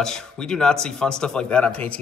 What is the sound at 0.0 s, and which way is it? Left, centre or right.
Speech, centre.